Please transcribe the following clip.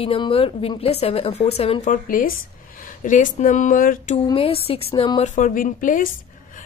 Number win place, 7 4 7 for place. Race number 2 में 6 number for win place.